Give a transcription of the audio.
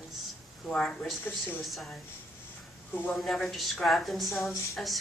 Who are at risk of suicide, who will never describe themselves as